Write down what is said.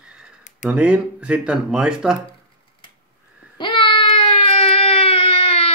No niin, sitten maista. Hyvää!